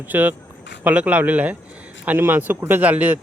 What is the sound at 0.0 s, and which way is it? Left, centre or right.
Speech, right.